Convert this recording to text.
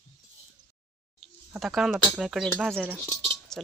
आता कांदा टाकला कढईत भाजायला. चला.